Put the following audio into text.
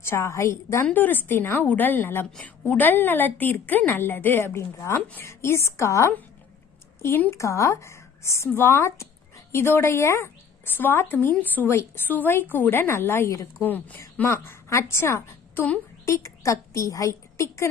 High. தந்துருஸ்தினா உடல் நலம், உடல் நலத்திற்கு நல்லது அப்படின்றா. இஸ்கா இன்கா ஸ்வாத், இதோடைய ஸ்வாத் மீன் சுவை, சுவை கூட நல்லா இருக்கும். மா அச்சா தும் டிக் தக்தி ஹை. டிக்.